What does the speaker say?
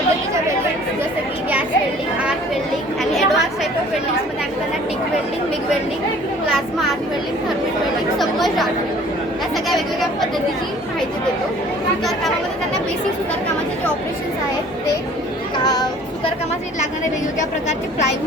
पद्धतीच्या वेल्डिंग, जसं की gas welding, arc welding आणि advance type of वेल्डिंग्समध्ये आम्ही त्यांना TIG welding, MIG welding, plasma arc welding, thermit welding, submerged arc welding या सगळ्या वेगवेगळ्या पद्धतीची माहिती देतो. सुतारकामामध्ये त्यांना बेसिक सुतारकामाचे जे ऑपरेशन्स आहेत ते, सुतारकामासाठी लागणारे वेगवेगळ्या प्रकारचे प्लायवूड.